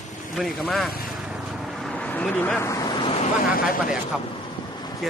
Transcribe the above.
มื้อนี้ก็มา มื้อนี้มาหาขายปลาแดกครับ เข